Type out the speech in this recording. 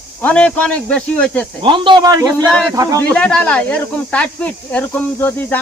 অনেক অনেক বেশি হইতেছে। গন্ধ বাড়ি গেছে। তোমরা একটু ঢিলে ঢালা এরকম টাইট ফিট এরকম যদি।